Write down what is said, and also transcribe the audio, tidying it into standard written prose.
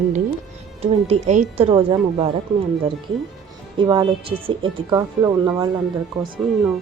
అండి. 28th రోజా ముబారక్ మీ అందరికీ. ఇవాళ వచ్చేసి ఎతికాఫ్లో ఉన్న వాళ్ళందరి కోసం నేను.